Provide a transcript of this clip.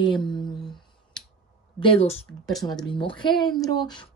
de dos personas del mismo género.